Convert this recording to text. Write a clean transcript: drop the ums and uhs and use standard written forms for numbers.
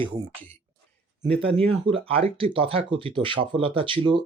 হুমকি। নেতানিয়াহুর আরেকটি তথাকথিত সফলতা ছিল।